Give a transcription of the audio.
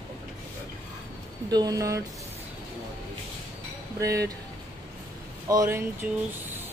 Donuts, bread, orange juice.